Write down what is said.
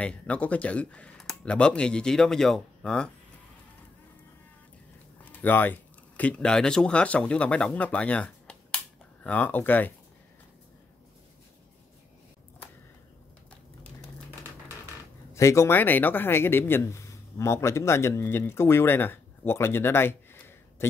Nó có cái chữ là bóp ngay vị trí đó mới vô. Đó. Rồi khi đợi nó xuống hết xong chúng ta mới đóng nắp lại nha. Đó, ok. Thì con máy này nó có hai cái điểm nhìn, một là chúng ta nhìn cái wheel đây nè, hoặc là nhìn ở đây. Thì